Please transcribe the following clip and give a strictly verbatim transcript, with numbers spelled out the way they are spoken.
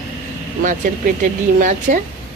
মাছের পেটে ডিম আছে।